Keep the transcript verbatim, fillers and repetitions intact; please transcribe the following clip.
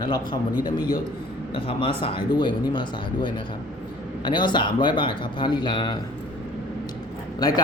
รอบค่ำวันนี้ได้ไม่เยอะนะครับ มาสายด้วยวันนี้มาสายด้วยนะครับ อันนี้ก็สามร้อยบาทครับพระลีลา รายการ